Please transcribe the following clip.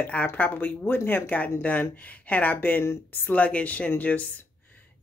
I probably wouldn't have gotten done had I been sluggish and just,